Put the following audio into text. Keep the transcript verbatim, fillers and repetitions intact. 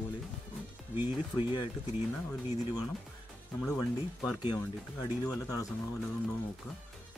പോലെ wheel free ആയിട്ട് തിരിയുന്ന ഒരു രീതിയിൽ വേണം നമ്മൾ വണ്ടി പാർക്ക് ചെയ്യാൻ വേണ്ടിയിട്ട്. അടിയിൽ വല്ല തടസ്സങ്ങളോ വല്ലതും ഉണ്ടോ എന്ന് നോക്കുക.